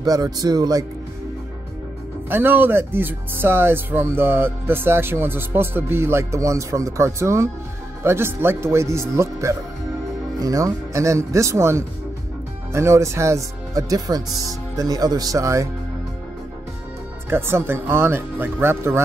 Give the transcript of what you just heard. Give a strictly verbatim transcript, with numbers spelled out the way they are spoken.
Better too. Like, I know that these sais from the Best Action ones are supposed to be like the ones from the cartoon, but I just like the way these look better, you know? And then this one, I notice, has a difference than the other sai. It's got something on it, like wrapped around.